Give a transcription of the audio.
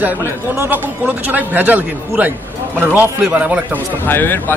যায়, মানে কোনো রকম কোনো কিছু নাই, ভেজালহীন পুরাই, মানে র ফ্লেভার এমন একটা অবস্থা। হাইওয়ের।